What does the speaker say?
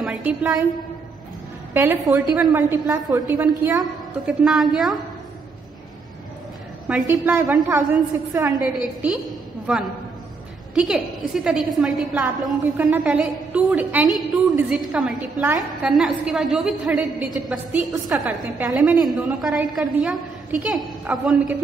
Multiply, पहले 41 multiply 41 किया तो कितना आ गया, मल्टीप्लाई 1681। ठीक है, इसी तरीके से मल्टीप्लाई आप लोगों को करना है। पहले any two digit का मल्टीप्लाई करना है, उसके बाद जो भी थर्ड डिजिट बचती है उसका करते हैं। पहले मैंने इन दोनों का राइट कर दिया, ठीक है, अपॉन में कितना।